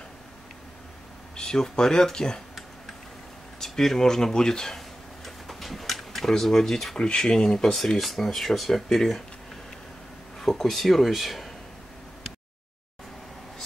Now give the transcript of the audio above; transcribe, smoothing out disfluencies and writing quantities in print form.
Все в порядке. Теперь можно будет производить включение непосредственно. Сейчас я перефокусируюсь.